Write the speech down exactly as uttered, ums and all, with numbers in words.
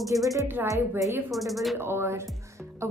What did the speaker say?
Give it a try, very affordable और।